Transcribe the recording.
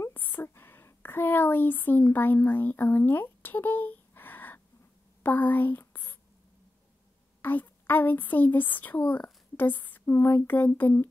Clearly seen by my owner today, but I would say this tool does more good than